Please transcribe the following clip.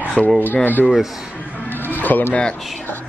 So what we're gonna do is color match.